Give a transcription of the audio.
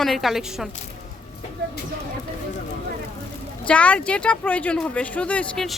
Collection, যার যেটা প্রয়োজন হবে শুধু স্ক্রিন।